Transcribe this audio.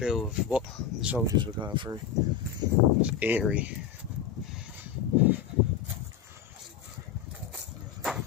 Feel of what the soldiers were going through. It's eerie.